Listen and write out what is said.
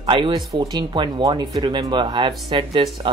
iOS 14.1, if you remember, I have set this